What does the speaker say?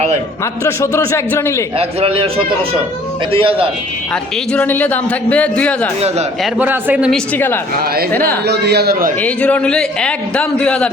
হ্যাঁ ভাই। মাত্র 1700 এক জোড়া নিলে। এক জোড়া নিলে 1700, 2000। আর এই জোড়া নিলে দাম থাকবে 2000। 2000। এরপরে আছে কিন্তু মিষ্টি কালার, তাই না? হ্যাঁ, এই জোড়া নিলেও 2000 ভাই। এই জোড়া নিলে একদম 2000।